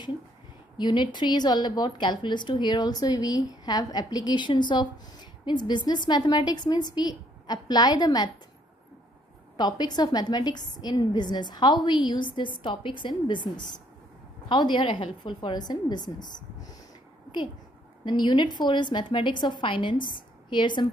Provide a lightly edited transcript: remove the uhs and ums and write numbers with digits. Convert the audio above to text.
Unit 3 is all about calculus 2. Here also we have applications of, means business mathematics means we apply the math topics of mathematics in business, how we use these topics in business, how they are helpful for us in business. Okay, then unit 4 is mathematics of finance. Here some